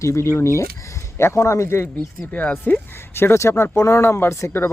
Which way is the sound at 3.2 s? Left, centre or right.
Left.